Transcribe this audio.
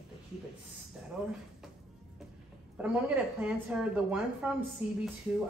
To keep it steady. But I'm gonna get a planter. The one from CB2,